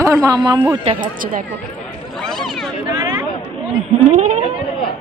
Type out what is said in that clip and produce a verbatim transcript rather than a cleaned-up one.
আমার মামা ভুট্টা খাচ্ছে দেখো।